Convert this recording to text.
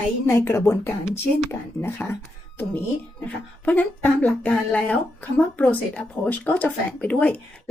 ในกระบวนการเช่นกันนะคะ ตรงนี้นะคะ เพราะฉะนั้นตามหลักการแล้วคำว่า process approach ก็จะแฝงไปด้วย